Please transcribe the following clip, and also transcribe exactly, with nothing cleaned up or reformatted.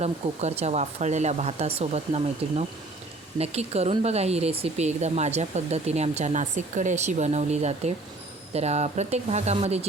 कुकरच्या वाफळलेल्या भातासोबत ना मैत्रिणींनो, नक्की करून बघा ही रेसिपी एकदा माझ्या पद्धतीने. आमच्या नाशिककडे अशी बनवली जाते. तर प्रत्येक भागामध्ये जी.